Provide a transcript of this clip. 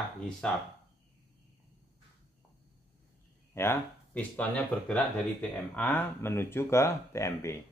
Hisap. Ya, pistonnya bergerak dari TMA menuju ke TMB.